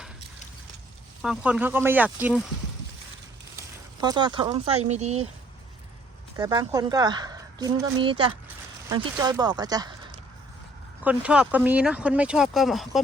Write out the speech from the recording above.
บางคนเขาก็ไม่อยากกิน เพราะว่าท้องไส้ไม่ดี แต่บางคนก็กินก็มีจ้ะอย่างที่จอยบอกอะจ้ะ คนชอบก็มีเนาะคนไม่ชอบก็